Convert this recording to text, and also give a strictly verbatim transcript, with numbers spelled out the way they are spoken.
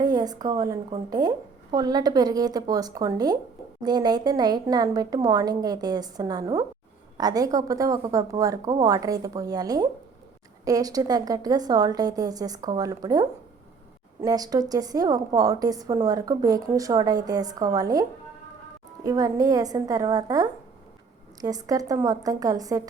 వేసుకోవాలనుకుంటే పుల్లటి పెరుగు అయితే పోసుకోండి. నేనైతే నైట్ నానబెట్టి మార్నింగ్ అయితే వేస్తున్నాను. అదే కప్పుతో ఒక కప్పు వరకు వాటర్ అయితే పోయాలి. టేస్ట్ తగ్గట్టుగా సాల్ట్ అయితే వేసేసుకోవాలి. ఇప్పుడు నెక్స్ట్ వచ్చేసి ఒక పావు టీ స్పూన్ వరకు బేకింగ్ సోడా అయితే వేసుకోవాలి. ఇవన్నీ వేసిన తర్వాత ఇసుకతో మొత్తం కలిసే.